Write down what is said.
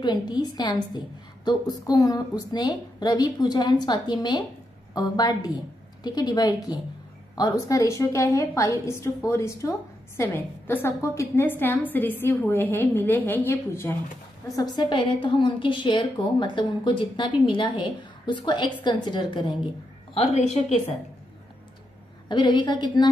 20 stamps थे, तो उसको उसने रवि, पूजा एंड स्वाति में बांट दिए, ठीक है, डिवाइड किए, और उसका रेशियो क्या है 5:4:7। तो सबको कितने स्टैम्प्स रिसीव हुए हैं, मिले हैं, ये पूछा है। तो सबसे पहले तो हम उनके शेयर को, मतलब उनको जितना भी मिला है उसको x consider करेंगे और रेशियो के साथ। अभी रवि का कितना